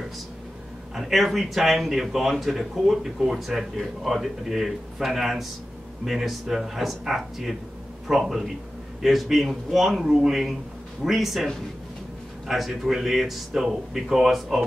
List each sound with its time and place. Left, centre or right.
0.9 s speech: centre
12.4 s speech: centre